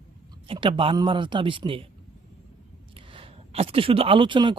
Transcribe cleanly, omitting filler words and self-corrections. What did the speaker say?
একটা বান মারার তাবিজ নিয়ে। আজকে শুধু আলোচনা।